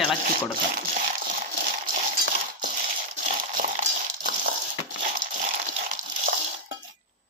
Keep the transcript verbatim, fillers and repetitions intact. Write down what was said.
ഇളക്കി കൊടുക്കാം.